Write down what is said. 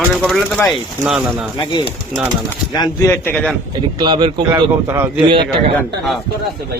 করবেন না তো ভাই? না না না। নাকি? না না না। যান, 2000 টাকা যান। এটি ক্লাবের কবুতর। কবুতর, হ্যাঁ, 2000 টাকা। যান, হ্যাঁ।